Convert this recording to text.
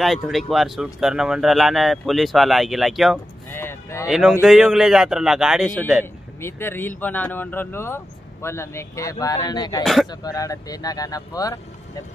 काय थोडीक वार शूट करणं म्हण राहिला ना, पोलीस वाला आई गेला क्यों इनुंग दुयुंग ले जात राहिला गाडी सुधर. मी ते रील बनावणं म्हण राहिलो, पण मेखे बारण काही असं कराड ते ना गाना पर.